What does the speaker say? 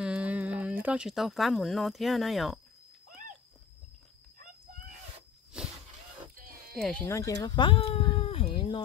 Cho chị tao phá muốn nó thế này nhở. Cái chỉ nó chơi phá phá nó.